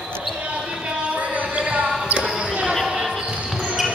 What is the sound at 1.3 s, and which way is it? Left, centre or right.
Music, right.